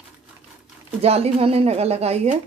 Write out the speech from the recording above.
जाली मैंने लगाई है।